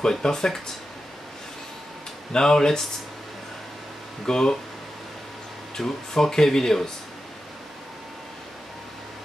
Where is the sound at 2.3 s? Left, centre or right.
Centre.